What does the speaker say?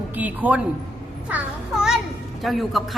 กี่คน สองคน เจ้าอยู่กับใคร